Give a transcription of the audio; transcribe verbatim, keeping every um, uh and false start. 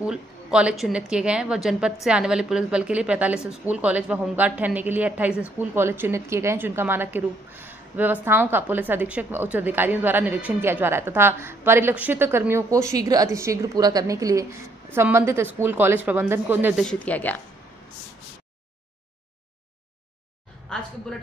School college चिन्हित किए गए हैं व जनपद से आने वाले पुलिस बल के लिए पैंतालीस स्कूल कॉलेज व होमगार्ड ठहरने के लिए अट्ठाईस स्कूल कॉलेज चिन्हित किए गए हैं, जिनका मानक के रूप व्यवस्थाओं का पुलिस अधीक्षक व उच्च अधिकारियों द्वारा निरीक्षण किया जा रहा है तथा परिलक्षित कर्मियों को शीघ्र अतिशीघ्र पूरा करने के लिए संबंधित स्कूल कॉलेज प्रबंधन को निर्देशित किया गया। आज के बुलेटिन।